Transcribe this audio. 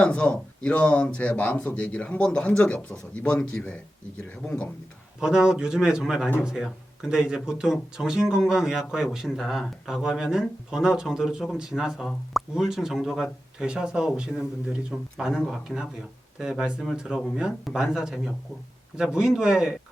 하면서 이런 제 마음속 얘기를 한 번도 한 적이 없어서 이번 기회에 얘기를 해본 겁니다. 번아웃 요즘에 정말 많이 오세요. 근데 이제 보통 정신건강의학과에 오신다라고 하면은 번아웃 정도로 조금 지나서 우울증 정도가 되셔서 오시는 분들이 좀 많은 것 같긴 하고요. 근데 말씀을 들어보면 만사 재미없고 진짜 무인도에.